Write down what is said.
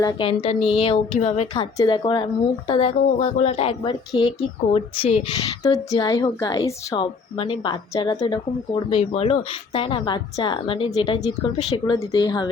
ক্যানটা নিয়ে ও কীভাবে খাচ্ছে দেখো, আর মুখটা দেখো, কোকা কোলাটা একবার খেয়ে কী করছে। তো যাই হোক গাইস, সব মানে বাচ্চারা তো এরকম করবেই বলো, তাই না? বাচ্চা মানে যেটা জিদ করবে সেগুলো দিতেই হবে।